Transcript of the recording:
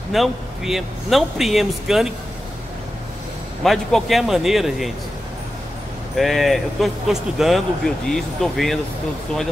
Não priemos cânico. Mas de qualquer maneira, gente, eu tô estudando o biodiesel, tô vendo as introduções.